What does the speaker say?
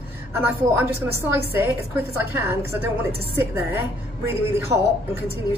And I thought I'm just going to slice it as quick as I can because I don't want it to sit there really, really hot and continue.